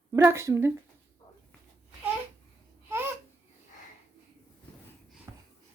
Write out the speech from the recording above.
Bırak şimdi.